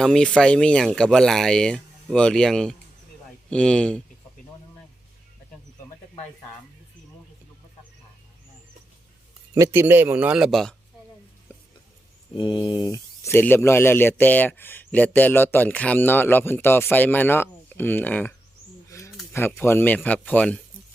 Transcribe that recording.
เอามีไฟมีหยังก็บ่หลายเว้าเรื่อง ไปเข้าไปนอนข้างในแล้วจังสิประมาณจักบ่าย 3 หรือ 4 โมงจะสิลุกมาซักผ้าอาบน้ำ แม่ติ๋มได้หม่องนอนแล้วบ่ เสร็จเรียบร้อยแล้ว เหลือแต่รอตอนค่ำเนาะ รอเพิ่นต่อไฟมาเนาะ อ่ะ พักผ่อนแม่ พักผ่อน